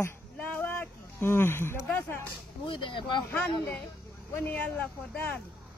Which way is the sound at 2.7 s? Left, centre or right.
Left.